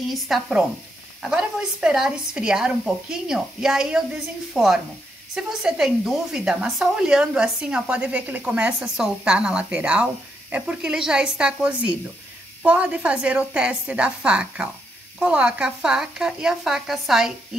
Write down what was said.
Está pronto. Agora eu vou esperar esfriar um pouquinho e aí eu desenformo. Se você tem dúvida, mas só olhando assim, ó, pode ver que ele começa a soltar na lateral, é porque ele já está cozido. Pode fazer o teste da faca, ó. Coloca a faca e a faca sai.